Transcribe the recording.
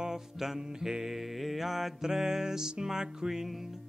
Often hae I dressed my queen.